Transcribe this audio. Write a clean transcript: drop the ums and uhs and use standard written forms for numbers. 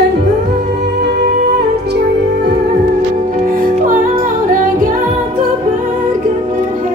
Percaya walau ragaku bergetar.